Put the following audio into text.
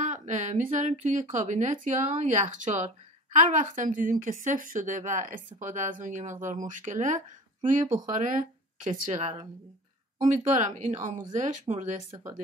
می‌ذاریم توی کابینت یا یخچال. هر وقت هم دیدیم که سفت شده و استفاده از اون یه مقدار مشکله، روی بخار کتری قرار می‌دیم. امیدوارم این آموزش مورد استفاده.